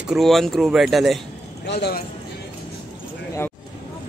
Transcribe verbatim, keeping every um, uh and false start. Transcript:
Crew on crew battle है.